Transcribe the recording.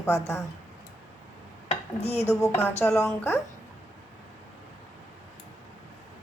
পাতা, দিয়ে দেবো কাঁচা লঙ্কা।